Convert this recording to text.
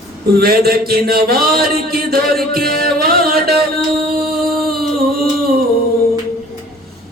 వెదకిన వారికి దొరికే వాడవు.